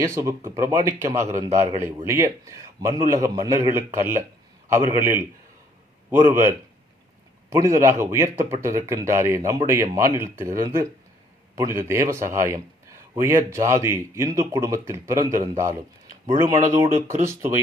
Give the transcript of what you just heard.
இயேசுவுக்கு பிரமாணிக்கமாக இருந்தார்களே ஒழிய மண்ணுலக மன்னர்களுக்கல்ல. அவர்களில் ஒருவர் புனிதராக உயர்த்தப்பட்டிருக்கின்றாரே நம்முடைய மாநிலத்திலிருந்து, புனித தேவசகாயம். உயர் ஜாதி இந்து குடும்பத்தில் பிறந்திருந்தாலும் முழு மனதோடு கிறிஸ்துவை